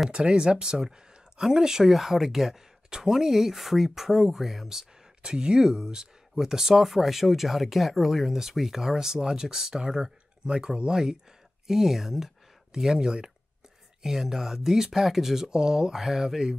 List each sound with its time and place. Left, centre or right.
0.1 s speech: right